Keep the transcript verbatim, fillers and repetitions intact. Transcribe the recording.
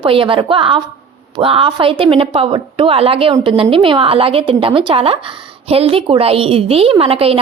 పోయే వరకు half half అయితే మినపట్టు అలాగే ఉంటుందండి. మేము అలాగే తింటాము. చాలా హెల్దీ కూడా ఇది మనకైనా.